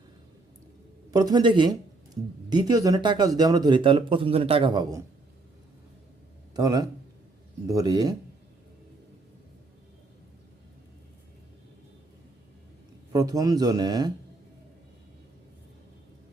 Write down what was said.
প্রথমে দেখি দ্বিতীয় জনের টাকা যদি আমরা ধরি তাহলে প্রথম জনের টাকা পাবো। তাহলে ধরি প্রথম জনে।